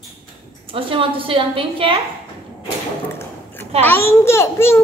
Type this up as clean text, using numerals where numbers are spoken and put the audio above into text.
Ocean want to sit on pink chair? Okay. I can get pink.